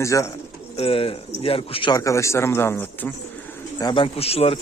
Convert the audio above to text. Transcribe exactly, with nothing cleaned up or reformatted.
E, diğer kuşçu arkadaşlarımı da anlattım. Ya ben kuşçuları